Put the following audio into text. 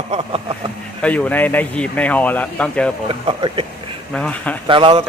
ถ้าอยู่ในหีบในหอแล้วต้องเจอผม ไม่ว่า แต่เรา